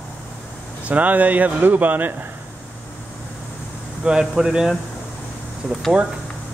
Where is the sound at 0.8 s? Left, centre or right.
Right.